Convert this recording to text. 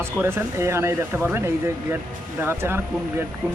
করেছেন, এইখানেই দেখতে পারবেন। এই যে গ্রেড দেখাচ্ছে এখানে কোন গ্রেড কোন।